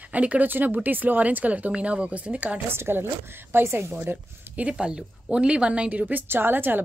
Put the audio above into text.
And ఇక్కడ వచ్చిన బుటీస్లో orange కలర్తో మీనా వర్క్ వస్తుంది. కాంట్రాస్ట్ కలర్లో పై సైడ్ బార్డర్. ఇది పళ్ళు. Only 190 rupees. చాలా చాలా.